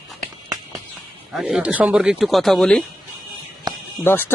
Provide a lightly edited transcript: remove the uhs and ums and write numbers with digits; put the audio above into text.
এটা সম্পর্কে একটু কথা বলি। 10টা।